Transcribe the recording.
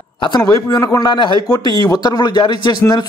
అతని వైపు వినకుండానే హైకోర్టు ఈ ఉత్తర్వులు జారీ చేసిందని.